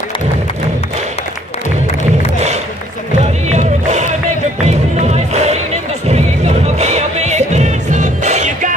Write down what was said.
Buddy, you're a boy, make a big noise playing in the street. Gonna be a big man someday. You got.